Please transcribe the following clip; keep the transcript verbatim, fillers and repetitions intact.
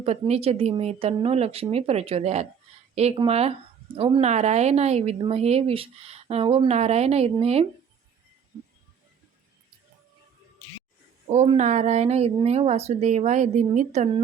पत्नीचे धीमहि तन्नो लक्ष्मी प्रचोदयात. एक माळ ओम नारायणाय विद्महे विश ओम नारायणाय विद्महे ओम नारायण विद्महे वासुदेवाय धीमहि तन्नो.